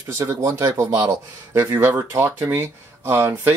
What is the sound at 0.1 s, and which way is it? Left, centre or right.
Speech, right.